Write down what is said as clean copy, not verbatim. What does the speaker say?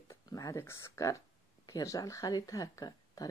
مع داك السكر كيرجع الخليط هكا.